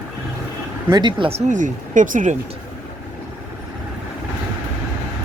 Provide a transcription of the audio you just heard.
Mediplus, বুঝি Pepsodent.